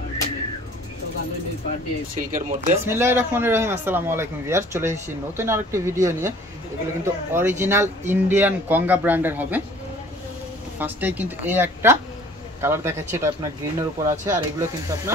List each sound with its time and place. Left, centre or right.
2.1 s speech: right
2.8 s a man's voice: centre
10.8 s a man's voice: centre